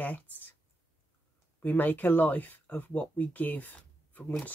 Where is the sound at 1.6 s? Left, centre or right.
Left.